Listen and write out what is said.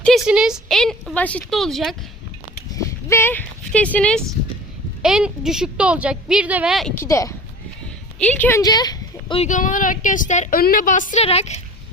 Vitesiniz en basitte olacak. Ve vitesiniz en düşükte olacak. 1'de veya 2'de. İlk önce uygulama olarak göster. Önüne bastırarak.